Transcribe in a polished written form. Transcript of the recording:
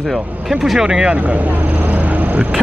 캠프 sharing 해야 하니까요.